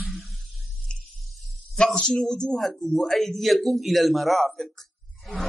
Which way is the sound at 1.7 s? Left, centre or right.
Centre.